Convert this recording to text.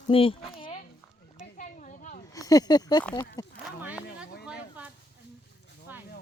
นี่ ไปแข่งเหมือนเท่า ไม้นี่นะจะคอยฟัดไฟ